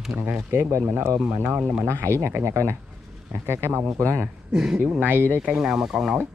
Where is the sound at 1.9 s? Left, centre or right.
Right.